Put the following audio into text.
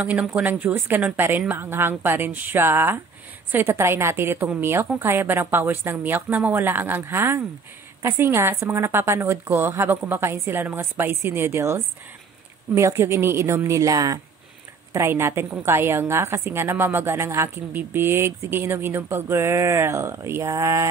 Ang inom ko ng juice, ganun pa rin, maanghang pa rin siya. So, itatry natin itong milk kung kaya ba ng powers ng milk na mawala ang anghang. Kasi nga, sa mga napapanood ko, habang kumakain sila ng mga spicy noodles, milk yung iniinom nila. Try natin kung kaya nga kasi nga namamaga ng aking bibig. Sige, inom-inom pa, girl. Ayan.